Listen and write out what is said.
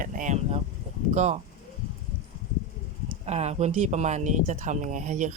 แอมป์นะครับผมก็ พื้นที่ประมาณนี้จะทำยังไงให้เยอะ